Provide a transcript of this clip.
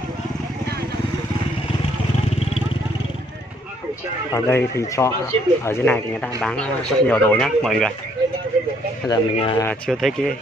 Ở đây thì trọ ở dưới này thì người ta bán rất nhiều đồ nhá mọi người. Bây giờ mình chưa thấy cái.